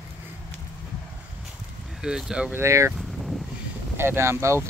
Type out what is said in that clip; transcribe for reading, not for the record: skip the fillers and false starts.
Hood's over there. Had to unbolt